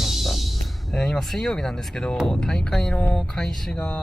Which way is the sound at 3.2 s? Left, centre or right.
Centre.